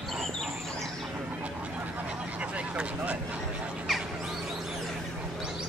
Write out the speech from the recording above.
It's a cold night.